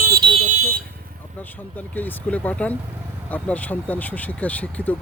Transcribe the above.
তো প্রিয় দর্শক, আপনার সন্তানকে স্কুলে পাঠান, আপনার সন্তান সুশিক্ষা শিক্ষিত।